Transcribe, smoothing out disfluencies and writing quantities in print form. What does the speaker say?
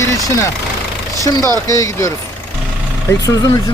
Girişine. Şimdi arkaya gidiyoruz. Egzozun ucunu.